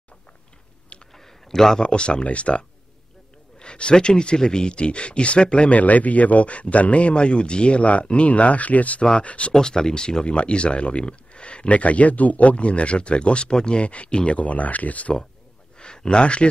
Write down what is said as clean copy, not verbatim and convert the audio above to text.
Glava 18. Svećenici Leviti i sve pleme Levijevo da nemaju dijela ni nasljedstva s ostalim sinovima Izraelovim. Neka jedu ognjene žrtve Gospodnje i njegovo nasljedstvo. Nasljedstvo.